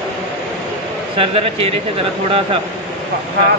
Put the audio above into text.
Sir ज़रा चेहरे से ज़रा थोड़ा सा।